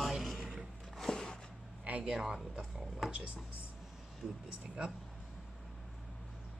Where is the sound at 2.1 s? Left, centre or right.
Centre.